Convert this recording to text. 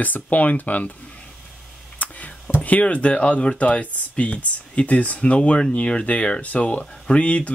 Disappointment. Here's the advertised speeds. It is nowhere near there. So read.